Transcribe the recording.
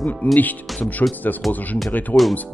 Nicht zum Schutz des russischen Territoriums.